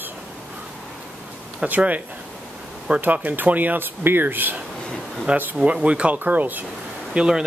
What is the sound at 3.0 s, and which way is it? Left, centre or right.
Speech, right.